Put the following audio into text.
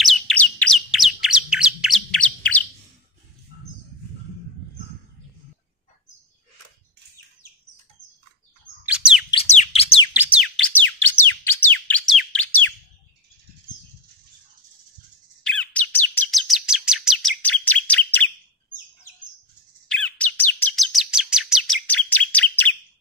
(no speech)